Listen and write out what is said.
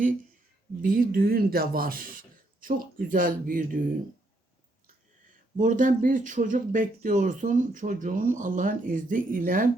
Bir düğün de var. Çok güzel bir düğün. Burada bir çocuk bekliyorsun. Çocuğun Allah'ın izniyle.